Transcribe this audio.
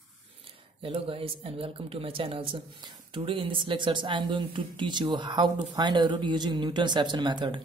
Hello guys and welcome to my channels. Today in this lectures I am going to teach you how to find a root using Newton-Raphson method.